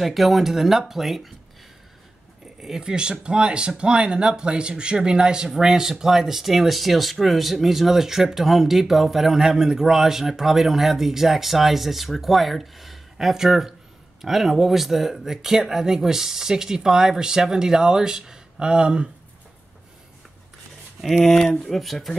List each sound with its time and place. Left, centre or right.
0.0 s speech: centre
2.6 s speech: centre
21.0 s speech: centre